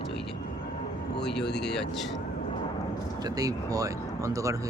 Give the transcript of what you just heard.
ওই যে ওইদিকে যাচ্ছে, এটাতেই ভয়, অন্ধকার হয়ে।